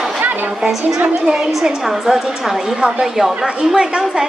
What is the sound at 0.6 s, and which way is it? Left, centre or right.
A woman's voice, centre.